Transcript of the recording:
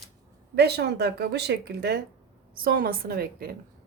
5-10 dakika bu şekilde soğumasını bekleyelim.